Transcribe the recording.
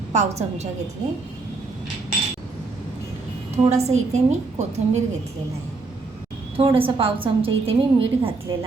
पाव चमचा घेतले. थोडंसं इथे मी कोथिंबीर घेतलेलं आहे. थोडंसं पाव चमचा इथे मी मीठ घातलेलं.